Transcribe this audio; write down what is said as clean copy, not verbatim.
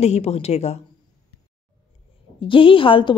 नहीं पहुंचेगा। यही हाल।